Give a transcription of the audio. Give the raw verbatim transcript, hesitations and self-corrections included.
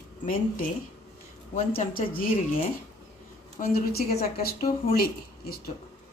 ಮೆಂತೆ, ಒಂದು ಚಮಚ ಜೀರಿಗೆ, ಒಂದು ರುಚಿಗೆ ತಕ್ಕಷ್ಟು ಹುಳಿ, ಇಷ್ಟು.